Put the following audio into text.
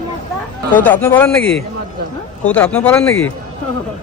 কবুতর আপনি পালেন নাকি? কবুতর আপনি পালেন নাকি?